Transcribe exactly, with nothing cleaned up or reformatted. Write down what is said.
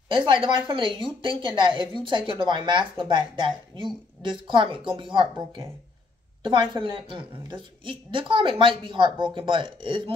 It's like, Divine Feminine, you thinking that if you take your divine masculine back, that you, this karmic gonna be heartbroken. Divine Feminine, mm-mm. This, the karmic might be heartbroken, but it's more.